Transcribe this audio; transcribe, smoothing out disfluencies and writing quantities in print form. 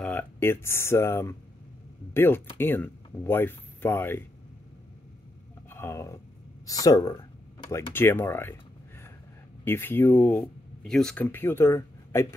It's built-in Wi-Fi server, like JMRI. If you use computer, I